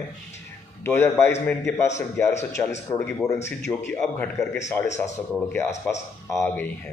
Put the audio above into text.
2022 में इनके पास सिर्फ 1140 करोड़ की बोरिंग थी, जो कि अब घट करके 750 करोड़ के आसपास आ गई हैं।